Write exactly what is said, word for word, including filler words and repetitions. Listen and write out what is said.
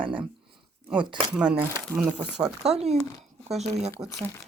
От в мене монофосфат калію, покажу, як оце.